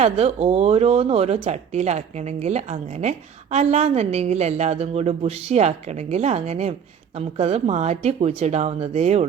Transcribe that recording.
അത് ഓരോന്നും ഓരോ ചട്ടിയിലാക്കണമെങ്കിൽ അങ്ങനെ, അല്ലാന്നുണ്ടെങ്കിൽ എല്ലാതും കൂടി ബുഷിയാക്കണമെങ്കിൽ അങ്ങനെ നമുക്കത് മാറ്റി കുഴിച്ചിടാവുന്നതേ ഉള്ളൂ.